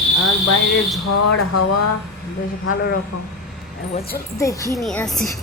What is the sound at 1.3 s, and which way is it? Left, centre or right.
Speech, left.